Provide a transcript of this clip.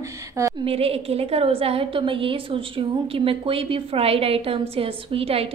मेरे अकेले का रोज़ा है तो मैं यही सोच रही हूँ कि मैं कोई भी फ्राइड आइटम्स या स्वीट आइटम।